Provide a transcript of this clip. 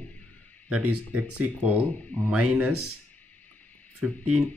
That is x equal minus 15.